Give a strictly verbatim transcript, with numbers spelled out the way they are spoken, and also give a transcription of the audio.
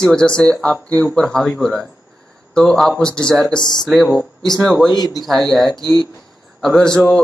वजह से आपके ऊपर हावी हो रहा है, तो आप उस डिज़ायर के स्लेव हो। इसमें वही दिखाया गया है कि अगर जो।